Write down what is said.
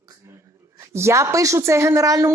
Я пишу це генеральному.